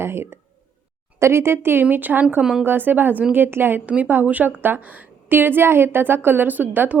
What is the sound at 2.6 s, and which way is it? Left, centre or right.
A woman's voice, right.